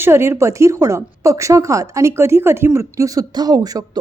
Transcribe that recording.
शरीर बधीर होणं, पक्षाघात आणि कधी कधी मृत्यू सुद्धा होऊ शकतो.